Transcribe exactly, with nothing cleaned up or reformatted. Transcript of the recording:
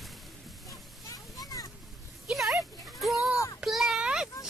You know, grow plants.